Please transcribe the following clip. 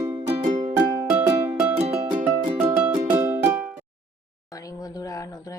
Morning বন্ধুরা, নতুন।